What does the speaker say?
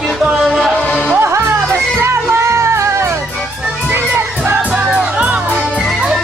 Ога, весела!